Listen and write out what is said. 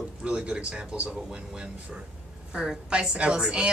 Really good examples of a win-win for bicyclists. Everybody.